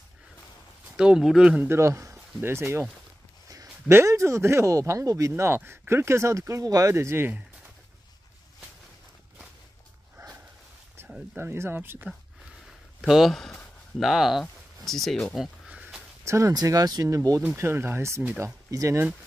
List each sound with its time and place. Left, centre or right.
0.9 s speech: centre
1.6 s speech: right
3.9 s speech: right
5.4 s speech: right
6.6 s speech: right
6.9 s speech: right
10.2 s dog: right
11.0 s a sound: right
11.3 s speech: right
13.0 s speech: centre
16.3 s speech: right
16.5 s speech: right
17.6 s speech: right